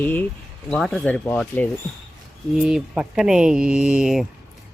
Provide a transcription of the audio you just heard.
Water సరిపోవట్లేదు. ఈ పక్కనే ఈ.